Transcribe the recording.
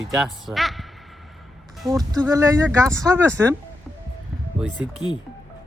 গাছরা। পর্তুগালে আইয়া গাছরা বেছেন? হয়েছে কি?